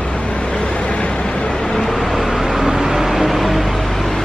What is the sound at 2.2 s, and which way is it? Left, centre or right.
Vehicle, centre.